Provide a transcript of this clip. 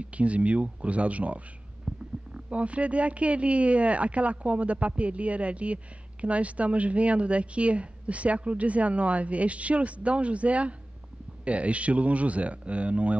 15 mil cruzados novos. Bom, Alfredo, e aquela cômoda papeleira ali que nós estamos vendo daqui do século XIX? É estilo Dom José? É estilo Dom José. Não é